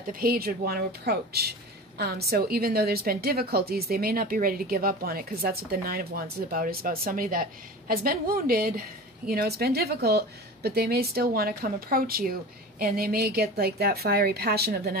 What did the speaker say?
The Page would want to approach. So even though there's been difficulties, they may not be ready to give up on it, because that's what the Nine of Wands is about. It's about somebody that has been wounded, you know, it's been difficult, but they may still want to come approach you, and they may get like that fiery passion of the